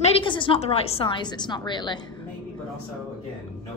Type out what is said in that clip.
Maybe because it's not the right size, it's not really. Maybe, but also, again, no.